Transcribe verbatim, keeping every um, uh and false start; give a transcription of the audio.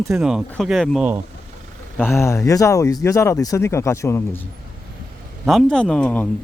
한테는 크게 뭐, 아, 여자, 여자라도 있으니까 같이 오는 거지. 남자는.